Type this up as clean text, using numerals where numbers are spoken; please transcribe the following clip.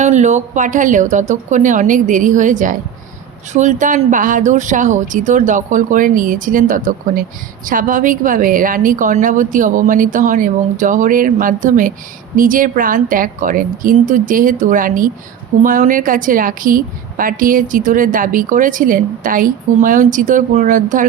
লোক পাঠালেও ততক্ষণে অনেক দেরি হয়ে যায়। সুলতান বাহাদুর শাহ চিতোর দখল করে নিয়েছিলেন ততক্ষণে। স্বাভাবিকভাবে রানী কর্ণাবতী অপমানিত হন এবং জহরের মাধ্যমে নিজের প্রাণ ত্যাগ করেন। কিন্তু যেহেতু রানী হুমায়ুনের কাছে রাখি পাঠিয়ে চিতোরের দাবি করেছিলেন, তাই হুমায়ুন চিতোর পুনরুদ্ধার।